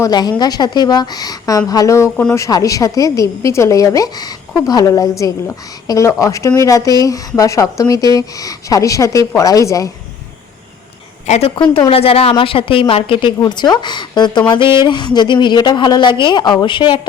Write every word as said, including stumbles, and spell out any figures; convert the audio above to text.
লেহেঙ্গার সাথে বা ভালো কোনো শাড়ির সাথে দিব্যি চলে যাবে। খুব ভালো লাগছে এগুলো। এগুলো অষ্টমীর রাতে বা সপ্তমীতে শাড়ির সাথে পরাই যায়। এতক্ষণ তোমরা যারা আমার সাথে এই মার্কেটে ঘুরছো, তো তোমাদের যদি ভিডিওটা ভালো লাগে অবশ্যই একটা।